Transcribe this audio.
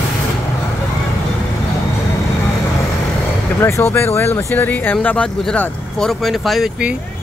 अपना शॉप है royal machinery, Ahmedabad, Gujarat. 4.5 HP।